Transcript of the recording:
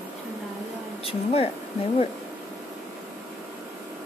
什么味儿？没味儿。